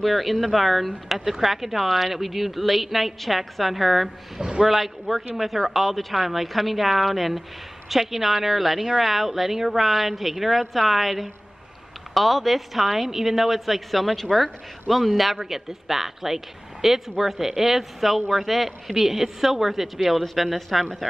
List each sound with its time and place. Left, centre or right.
0.0 s a woman's voice: centre
4.4 s speech: centre
4.6 s a woman's voice: centre